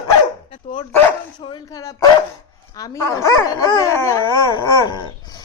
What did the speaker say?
তা তোর যখন শরীর খারাপ করে আমি ওষুধ এনে দেই না?